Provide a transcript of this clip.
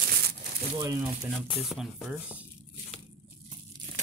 We'll go ahead and open up this one first.